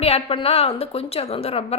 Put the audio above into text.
Add பண்ணால் வந்து கொஞ்சம் அது வந்து ரப்பர்.